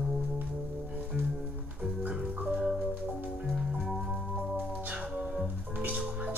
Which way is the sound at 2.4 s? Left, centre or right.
Centre.